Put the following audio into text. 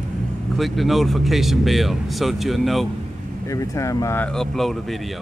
Click the notification bell so that you'll know every time I upload a video.